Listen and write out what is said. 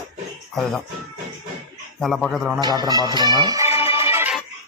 அதுதான். நல்லா பக்கத்தில் வேணால் காட்டுறேன், பார்த்துக்கோங்க.